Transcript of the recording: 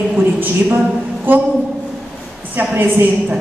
Em Curitiba, como se apresenta?